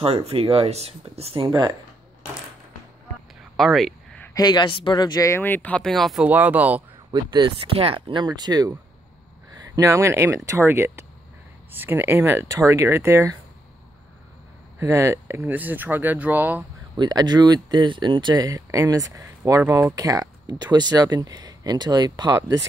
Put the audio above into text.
Target for you guys. Put this thing back. Alright. Hey guys, it's Birdo J. I'm going to be popping off a water ball with this cap, number 2. Now I'm going to aim at the target. Just going to aim at the target right there. This is a target I draw. I drew with this and to aim this water bottle cap. Twist it up until I pop this.